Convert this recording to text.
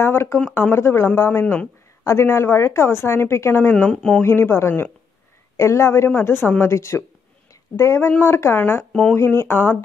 എല്ലാവർക്കും അമൃത് വിളമ്പാമെന്നും അതിനാൽ വഴക്ക് അവസാനിപ്പിക്കണമെന്നും മോഹിനി പറഞ്ഞു. എല്ലാവരും അത് സമ്മതിച്ചു. ദേവന്മാർക്കാണ് മോഹിനി.